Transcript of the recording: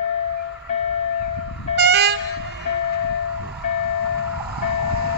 (no speech)